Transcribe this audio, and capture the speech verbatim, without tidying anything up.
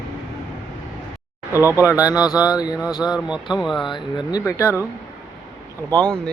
లోపల డైనోసార్ గినోసార్ మొత్తం ఆ, ఇవన్నీ పెట్టారు. చాలా బాగుంది.